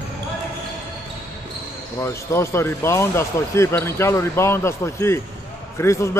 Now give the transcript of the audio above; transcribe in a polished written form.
Προϊστός στο rebound, αστοχή, παίρνει κι άλλο rebound, αστοχή. Χρήστος.